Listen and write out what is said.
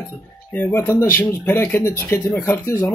Vatandaşımız perakende tüketime kalktığı zaman.